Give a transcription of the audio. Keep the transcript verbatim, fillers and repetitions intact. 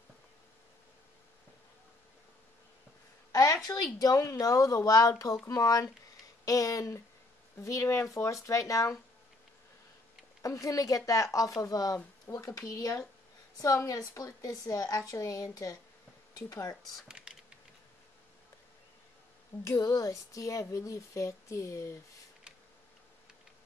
I actually don't know the wild Pokemon in Veteran Forest right now. I'm gonna get that off of um, Wikipedia. So I'm gonna split this uh, actually into two parts. Gust, yeah, really effective.